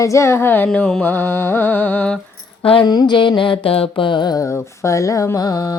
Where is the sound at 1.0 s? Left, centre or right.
Left.